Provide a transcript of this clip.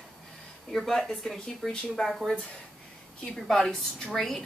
Your butt is going to keep reaching backwards. Keep your body straight.